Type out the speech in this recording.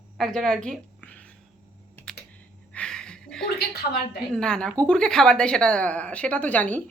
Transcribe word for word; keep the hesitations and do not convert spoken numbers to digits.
এক জায়গায় আর কি। কুকুরকে খাবার দেয়। না না, কুকুরকে খাবার দেয় সেটা সেটা তো জানি।